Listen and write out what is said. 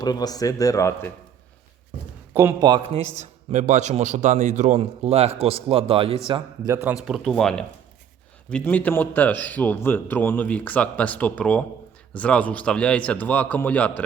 Сидерати. Компактність. Ми бачимо, що даний дрон легко складається для транспортування. Відмітимо те, що в дронові XAC P100 Pro зразу вставляється два акумулятори.